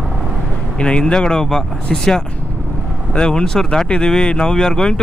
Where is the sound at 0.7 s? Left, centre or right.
Left.